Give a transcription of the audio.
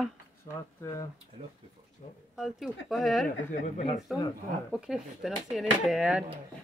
Så att, Alltihopa här finns de. Och kräftorna ser ni där.